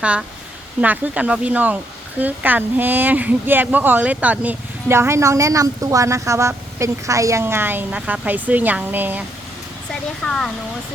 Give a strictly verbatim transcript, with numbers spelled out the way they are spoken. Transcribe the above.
คะหนักคือกันว่าพี่น้องคือกันแห้ง แยกบ่ออกเลยตอนนี้ เดี๋ยวให้น้องแนะนำตัวนะคะว่าเป็นใครยังไงนะคะไผซื้ออย่างแน่ สวัสดีค่ะ หนู